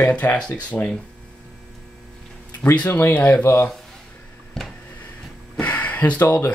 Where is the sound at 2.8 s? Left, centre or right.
Left.